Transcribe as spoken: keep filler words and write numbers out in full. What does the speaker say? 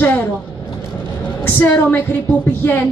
Ξέρω, ξέρω μέχρι πού πηγαίνω.